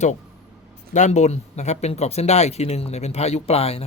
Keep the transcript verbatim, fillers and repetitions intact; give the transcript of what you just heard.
จก ด้านบนนะครับ เป็นกรอบเส้นได้อีกทีหนึ่งเนี่ยเป็นพระยุคปลายนะ